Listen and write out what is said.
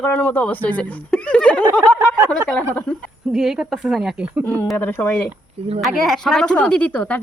করানোর মতো অবস্থা হয়েছে। হলুদ কালার মতন। বিয়েই করতেছে জানি আর কি। তারা সবাই রে। আগে সবাই ছোট দিদি তো তার।